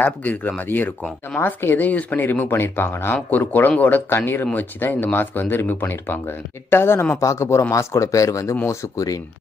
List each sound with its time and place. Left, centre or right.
0.0 s speech: left
7.2 s speech: left